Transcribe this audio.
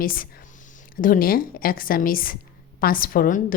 ধনে, 1 চামচ পাঁচফোড়ন।